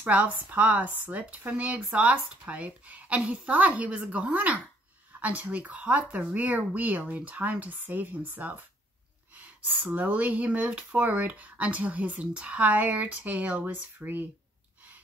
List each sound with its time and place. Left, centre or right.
0.0 s speech: right
9.8 s speech: right